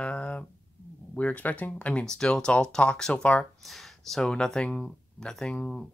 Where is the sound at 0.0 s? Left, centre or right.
Centre.